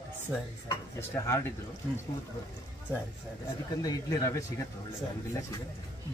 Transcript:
ಸರಿ ಸರಿ. ಎಷ್ಟೇ ಹಾರ್ಡ್ ಇದ್ರು ಸ್ಮೂತ್ ಬರುತ್ತೆ. ಸರಿ ಸರಿ. ಅದಕ್ಕಂದ್ರೆ ಇಡ್ಲಿ ರವೆ ಸಿಗತ್ತೆ, ಒಳ್ಳೆ ಅಂಗಡಿಯಲ್ಲೇ ಸಿಗತ್ತೆ.